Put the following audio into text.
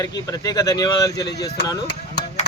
గారికి ప్రత్యేక ధన్యవాదాలు తెలియజేస్తున్నాను.